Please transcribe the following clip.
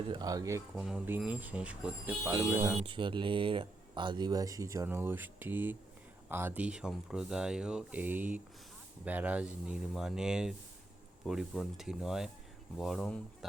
আগে কোনো দিনই শেষ করতে পারবে না। অঞ্চলের আদিবাসী জনগোষ্ঠী আদি সম্প্রদায়ও এই ব্যারাজ নির্মাণের পরিপন্থী নয়, বরং।